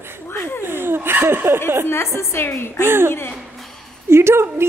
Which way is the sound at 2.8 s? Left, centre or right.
Right.